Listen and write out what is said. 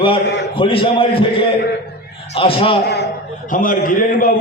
এবার খলিসামারি থেকে আসা আমার গিরেনবাবু।